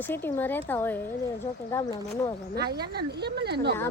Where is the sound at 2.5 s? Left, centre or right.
Right.